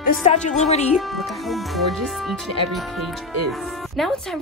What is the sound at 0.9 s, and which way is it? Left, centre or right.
Speech, centre.